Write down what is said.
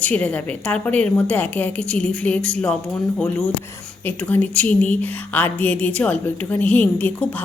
ছিঁড়ে যাবে। তারপরে এর মধ্যে একে একে চিলি ফ্লেক্স, লবণ, হলুদ, একটুখানি চিনি আর দিয়ে দিয়েছি অল্প একটুখানি হিং দিয়ে খুব।